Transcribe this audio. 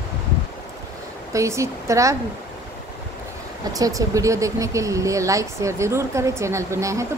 तो इसी तरह अच्छे अच्छे वीडियो देखने के लिए लाइक शेयर ज़रूर करें। चैनल पर नए हैं तो।